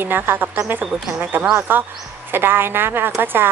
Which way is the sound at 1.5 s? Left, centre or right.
Right.